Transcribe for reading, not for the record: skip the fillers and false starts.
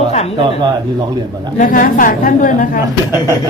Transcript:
ขำกัน ก็อันนี้ร้องเรียนมาแล้ว นะคะ ฝากท่านด้วยนะคะ